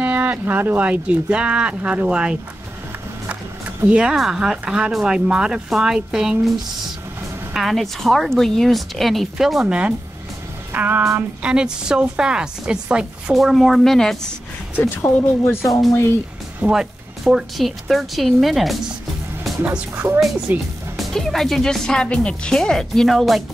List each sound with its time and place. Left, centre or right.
0.0 s speech: right
3.9 s speech: centre
7.5 s speech: centre
10.7 s music: right
11.4 s speech: centre
13.4 s speech: centre
14.8 s speech: left
16.6 s speech: centre
19.6 s speech: right
21.1 s speech: centre